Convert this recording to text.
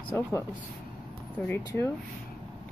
So close. 32.